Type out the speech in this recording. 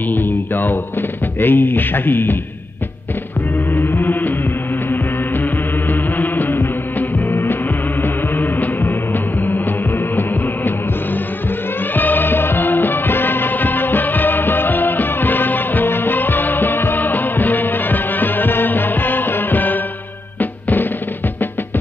داد ای شهید.